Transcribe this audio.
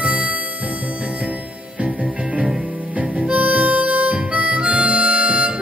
(no speech)